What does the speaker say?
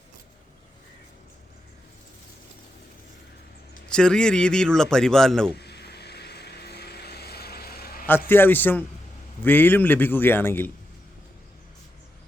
ചെറിയ രീതിയിലുള്ള പരിപാലനവും അത്യാവശ്യം വെയിലും ലഭിക്കുകയാണെങ്കിൽ.